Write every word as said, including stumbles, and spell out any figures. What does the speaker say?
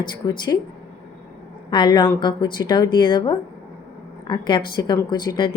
কুচি আর লঙ্কা কুচিটাও দিয়ে দেবো, আর ক্যাপসিকাম কুচিটা।